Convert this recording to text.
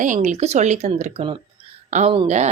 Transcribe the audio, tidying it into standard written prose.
எங்களுக்கு சொல்லி தந்திருக்கணும். அவங்க.